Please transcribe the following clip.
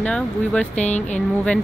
We were staying in Movenpick.